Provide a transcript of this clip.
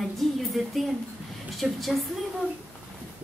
Надію дитину, щоб щасливо.